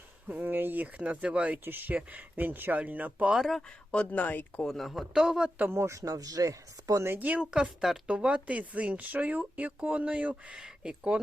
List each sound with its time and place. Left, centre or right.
0.3 s speech: right
1.6 s speech: right
3.3 s a man's voice: centre
3.9 s speech: left
4.6 s a man's voice: centre
5.6 s speech: right
6.0 s speech: right
7.2 s speech: right
7.5 s speech: centre